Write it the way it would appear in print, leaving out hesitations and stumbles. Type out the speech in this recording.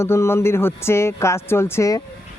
নতুন মন্দির হচ্ছে, কাজ চলছে।